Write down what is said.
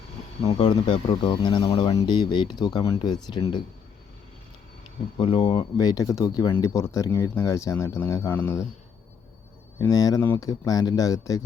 നമുക്ക് അവിടുന്ന് പേപ്പർ കിട്ടും. അങ്ങനെ നമ്മുടെ വണ്ടി വെയിറ്റ് തൂക്കാൻ വേണ്ടിയിട്ട് വെച്ചിട്ടുണ്ട്. ഇപ്പോൾ വെയിറ്റൊക്കെ തൂക്കി വണ്ടി പുറത്തിറങ്ങി വരുന്ന കാഴ്ചയാണ് കേട്ടോ നിങ്ങൾ കാണുന്നത്. ഇനി നേരെ നമുക്ക് പ്ലാന്റിന്റെ അകത്തേക്ക്.